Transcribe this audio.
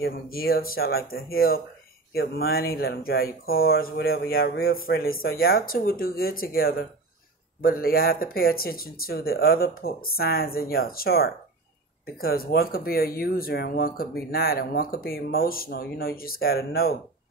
Give them gifts. Y'all like to help. Give money. Let them drive your cars, whatever. Y'all real friendly. So y'all two would do good together. But y'all have to pay attention to the other signs in y'all chart. Because one could be a user and one could be not. And one could be emotional. You know, you just got to know.